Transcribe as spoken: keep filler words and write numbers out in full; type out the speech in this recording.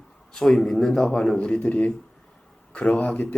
소위 믿는다고 하는 우리들이 그러하기 때문에.